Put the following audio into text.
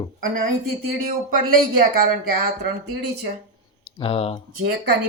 અને અહીંથી તીડી ઉપર લઈ ગયા, કારણ કે આ ત્રણ તીડી છે. જે એકાની.